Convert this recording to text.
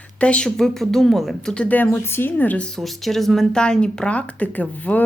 Те, щоб ви подумали, тут іде емоційний ресурс через ментальні практики в.